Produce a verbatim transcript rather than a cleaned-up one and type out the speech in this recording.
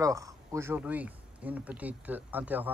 Alors, aujourd'hui, une petite intervention.